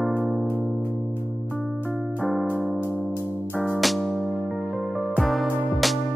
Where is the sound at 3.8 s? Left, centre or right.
Centre.